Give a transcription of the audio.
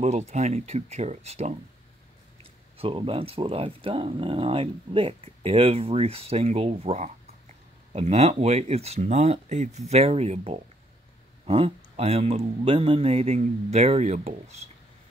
Little tiny 2-carat stone. So that's what I've done, and I lick every single rock. And that way it's not a variable. Huh? I am eliminating variables.